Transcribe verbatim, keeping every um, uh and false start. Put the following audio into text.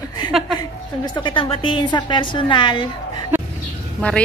Kung gusto kitang batiin sa personal. Maria.